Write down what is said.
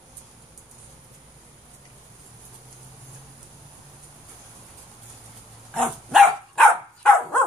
(no speech)